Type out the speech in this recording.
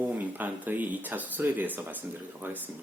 임플란트의 2차 수술에 대해서 말씀드리도록 하겠습니다.